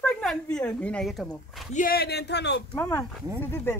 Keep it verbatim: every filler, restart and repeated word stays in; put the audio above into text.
Pregnant vein. In your stomach. Yeah, then turn up. Mama, see the bed.